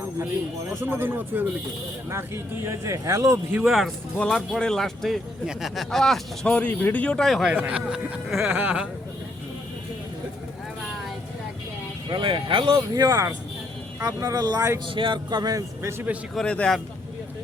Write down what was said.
অসংখ্য ধন্যবাদ সোহেব আলীকে। নাকি তুই ওই যে হ্যালো ভিউয়ার্স বলার পরে লাস্টে সরি ভিডিওটাই হয় না, বলে হ্যালো ভিউয়ার্স, আপনারা like share comments বেশি বেশি করে দেন।